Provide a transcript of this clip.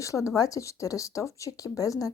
Вийшло 24 стовпчики без накиду.